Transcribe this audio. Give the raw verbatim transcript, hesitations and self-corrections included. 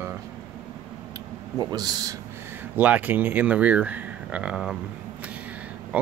Uh, what was lacking in the rear. Um,